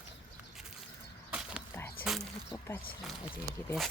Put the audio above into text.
꽃밭을 어제 여기.